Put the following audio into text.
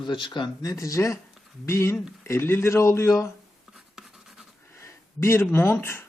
Çıkan netice 1050 lira oluyor. Bir mont.